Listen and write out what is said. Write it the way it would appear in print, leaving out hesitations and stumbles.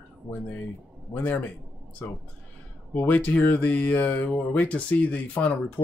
when they are made. So we'll wait to hear we'll wait to see the final report.